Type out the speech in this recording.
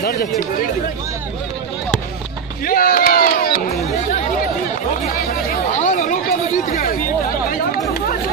हाँ, रोका तो जीत गए।